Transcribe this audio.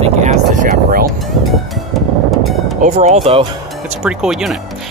As the Chaparral. Overall, though, it's a pretty cool unit.